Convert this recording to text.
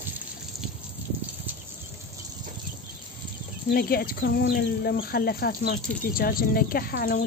نقع تكرمون المخلفات مالت الدجاج، ننقعها على مود.